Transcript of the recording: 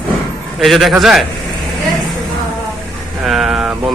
এই যে দেখা যায়।